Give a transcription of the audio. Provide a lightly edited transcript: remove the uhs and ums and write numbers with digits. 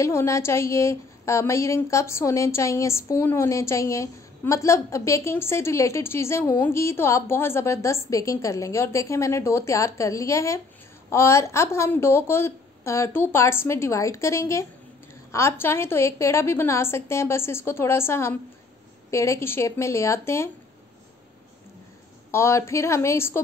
होना चाहिए, measuring cups होने चाहिए, स्पून होने चाहिए, मतलब बेकिंग से रिलेटेड चीज़ें होंगी तो आप बहुत ज़बरदस्त बेकिंग कर लेंगे। और देखें मैंने डो तैयार कर लिया है और अब हम डो को 2 पार्ट्स में डिवाइड करेंगे। आप चाहें तो एक पेड़ा भी बना सकते हैं, बस इसको थोड़ा सा हम पेड़े की शेप में ले आते हैं और फिर हमें इसको।